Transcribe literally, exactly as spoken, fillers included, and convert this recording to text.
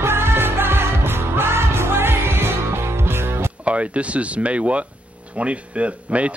All right, this is May what? twenty-fifth. May.